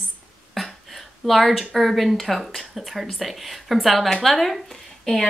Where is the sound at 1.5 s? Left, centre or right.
Centre.